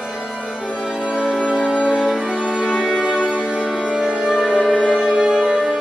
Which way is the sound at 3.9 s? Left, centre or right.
Right.